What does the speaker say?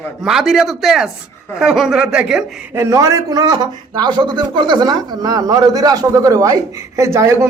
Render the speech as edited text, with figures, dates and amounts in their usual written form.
মাদির এত তেজ। বন্ধুরা দেখেন, নরে কোনো রাজ শব্দ করতেছে না, না নরে দুই রাজ শব্দ করে ভাই। যাই হোক।